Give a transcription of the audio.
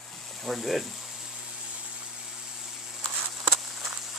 We're good.